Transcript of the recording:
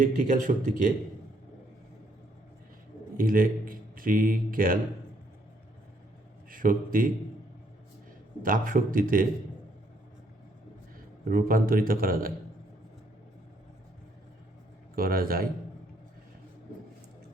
Electrical শক্তিকে, electrical শক্তি তাপ শক্তিতে রূপান্তরিত করা যায়।